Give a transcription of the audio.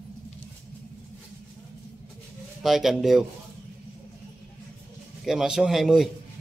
Tay cành đều. Cây mã số 20.